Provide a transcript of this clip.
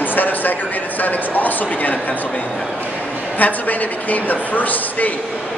Instead of segregated settings also began in Pennsylvania. Pennsylvania became the first state